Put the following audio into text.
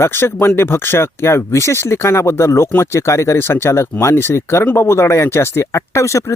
रक्षक बनले भक्षक या विशेष लिखाणाबद्दल लोकमतचे कार्यकारी संचालक मान्य श्री करणबाबू दर्डा यांच्या हस्ते 28 एप्रिल.